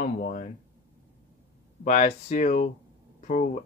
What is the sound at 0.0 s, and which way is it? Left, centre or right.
Speech, left.